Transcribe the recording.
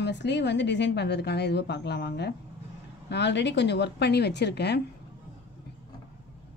நம்ம ஸ்லீவ் வந்து டிசைன் பண்ணுறதுக்கான இதுவை பார்க்கலாம் வாங்க. நான் ஆல்ரெடி கொஞ்சம் ஒர்க் பண்ணி வச்சுருக்கேன்.